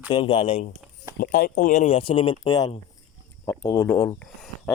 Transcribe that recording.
Ito yung galing. Ay, itong area, sinemento yan. Patungo doon.